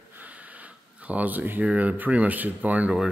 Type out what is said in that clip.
Closet here, they pretty much did barn doors.